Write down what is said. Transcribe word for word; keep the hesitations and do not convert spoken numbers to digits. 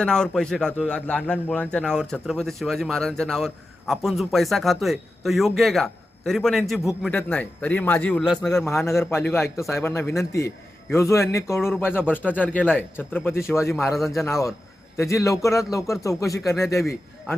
नावावर पैसे खातोय. आज लहान लहान मुलांच्या नावावर, छत्रपती शिवाजी महाराजांच्या नावावर आपण जो पैसा खातोय तो योग्य आहे का? तरी पण यांची भूक मिटत नाही. तरी माझी उल्हासनगर महानगरपालिका आयुक्त साहेबांना विनंती आहे, ह्यो जो यांनी करोडो रुपयाचा भ्रष्टाचार केला आहे छत्रपती शिवाजी महाराजांच्या नावावर, त्याची लवकरात लवकर चौकशी करण्यात यावी आणि.